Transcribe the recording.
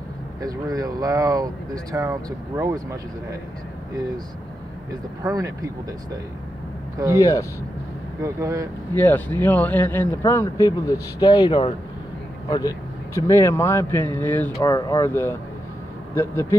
has really allowed this town to grow as much as it has is the permanent people that stayed. Yes. Go ahead. Yes, you know, and the permanent people that stayed are the, to me, in my opinion, are the people.